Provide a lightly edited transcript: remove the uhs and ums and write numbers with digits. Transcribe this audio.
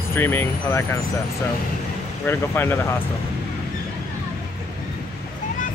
Streaming, all that kind of stuff. So we're gonna go find another hostel.